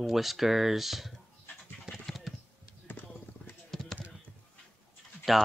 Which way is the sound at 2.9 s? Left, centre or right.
Left.